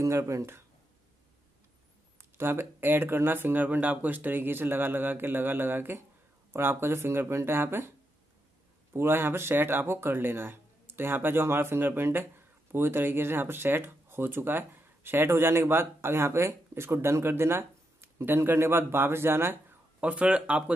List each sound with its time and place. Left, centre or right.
0.0 s speech: right
2.1 s speech: right
8.9 s speech: right
20.0 s speech: right